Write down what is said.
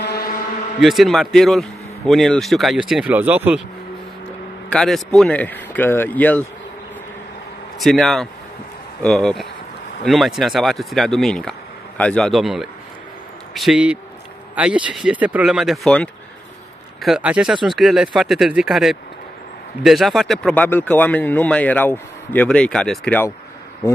Iustin Martirul, unii îl știu ca Iustin Filozoful, care spune că el ținea, nu mai ținea sabatul, ținea duminica, ca ziua Domnului. Și aici este problema de fond, că acestea sunt scrierile foarte târzii care deja foarte probabil că oamenii nu mai erau evrei care scriau.